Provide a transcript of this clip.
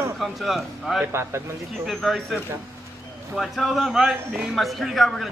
Come to us, all right? Kay patag man dito. Keep it very simple. So I tell them, right, me and my security guy, we're gonna